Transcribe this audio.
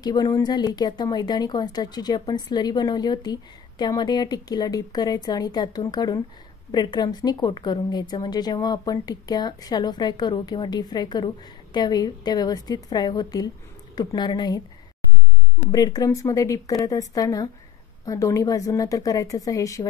टिक्की बनवून झाली की आता मैदा आणि कॉर्नस्टार्चची जी आपण स्लरी बनवली होती त्यामध्ये या टिक्कीला डीप करायचं आणि त्यातून काढून ब्रेडक्रम्सनी कोट करून घ्यायचं. म्हणजे जेव्हा आपण टिक्क्या शॅलो फ्राय करू किंवा डीप फ्राय करू त्यावेळी त्या व्यवस्थित फ्राय होतील, तुटणार नाहीत. ब्रेडक्रम्समध्ये डीप करत असताना दोन्ही बाजूंना तर करायचंच आहे, शिवाय.